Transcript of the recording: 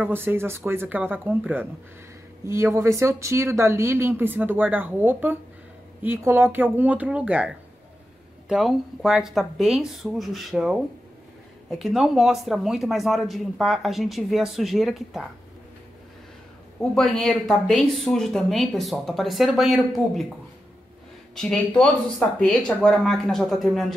Pra vocês as coisas que ela tá comprando. E eu vou ver se eu tiro dali, limpo em cima do guarda-roupa e coloco em algum outro lugar. Então, o quarto tá bem sujo o chão. É que não mostra muito, mas na hora de limpar a gente vê a sujeira que tá. O banheiro tá bem sujo também, pessoal. Tá parecendo banheiro público. Tirei todos os tapetes, agora a máquina já tá terminando de